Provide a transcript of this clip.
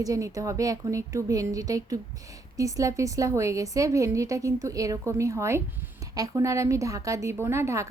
ভেজে নিতে হবে। এখন একটু ভেন্ডিটা একটু পিছলা পিছলা হয়ে গেছে। ভেন্ডিটা কিন্তু এরকমই হয়। এখন আর আমি ঢাকা দিব না, ঢাকা।